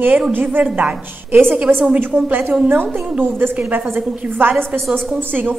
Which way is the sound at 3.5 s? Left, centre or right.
Right.